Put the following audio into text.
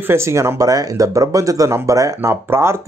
ஃபேஸிங்கை நம்புகிறேன், இந்த பிரபஞ்சத்தை நம்புகிறேன், நான் பிரார்த்தி.